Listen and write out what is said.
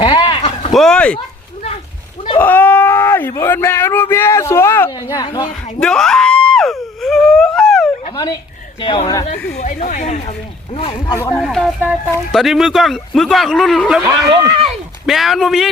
โอ้ย โอ้ย บ่แม่นแม่มันบ่มีสัว เดี๋ยว เอามานี่ แจ่วนะ ตอนนี้มือกล้อง มือกล้องรุ่นแล้ว วางลง แม่มันบ่มี